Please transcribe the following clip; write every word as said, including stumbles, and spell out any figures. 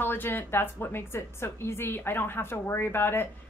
Intelligent. That's what makes it so easy. I don't have to worry about it.